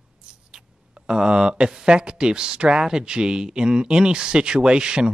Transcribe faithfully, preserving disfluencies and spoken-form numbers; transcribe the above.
uh, effective strategy in any situation.